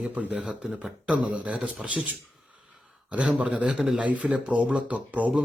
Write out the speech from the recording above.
ഇദ്ദേഹത്തിന് പെട്ടെന്ന് അദ്ദേഹത്തെ സ്പർശിച്ചു. അദ്ദേഹം പറഞ്ഞു, അദ്ദേഹത്തിന്റെ ലൈഫിലെ പ്രോബ്ലം.